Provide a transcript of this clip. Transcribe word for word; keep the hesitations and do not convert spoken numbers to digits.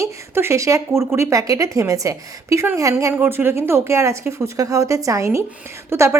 তো শেষে এক কুরকুরি প্যাকেটে থেমেছে। ভীষণ ঘ্যান ঘ্যান করছিল, কিন্তু ওকে আর আজকে ফুচকা খাওয়াতে চাইনি। তো তারপর।